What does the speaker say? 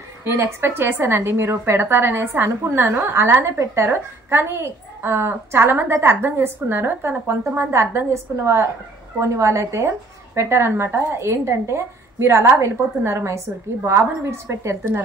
నేను ఎక్స్పెక్ట్ చేశానండి మీరు పెడతారనేసి అనుకున్నాను, అలానే పెట్టారు. కానీ చాలామంది అయితే అర్థం చేసుకున్నారు, కానీ కొంతమంది అర్థం చేసుకున్న పోని వాళ్ళైతే పెట్టారనమాట. ఏంటంటే మీరు అలా వెళ్ళిపోతున్నారు మైసూర్కి, బాబుని విడిచిపెట్టి వెళ్తున్నారు.